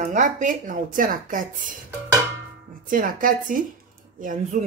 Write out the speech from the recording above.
Nga mpe nakotia na kati, natie na kati ya nzungu.